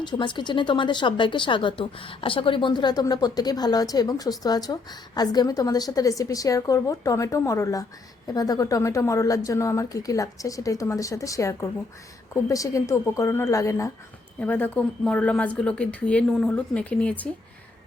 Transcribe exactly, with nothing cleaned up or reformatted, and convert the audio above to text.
ঝুমাস কিচেনে তোমাদের সবাইকে স্বাগত। আশা করি বন্ধুরা তোমরা প্রত্যেকেই ভালো আছো এবং সুস্থ আছো। আজকে আমি তোমাদের সাথে রেসিপি শেয়ার করব টমেটো মরলা। এবার দেখো টমেটো মরলার জন্য আমার কী কী লাগছে সেটাই তোমাদের সাথে শেয়ার করব। খুব বেশি কিন্তু উপকরণও লাগে না। এবার দেখো মরলা মাছগুলোকে ধুয়ে নুন হলুদ মেখে নিয়েছি।